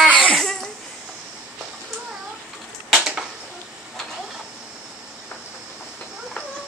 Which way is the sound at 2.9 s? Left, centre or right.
Centre.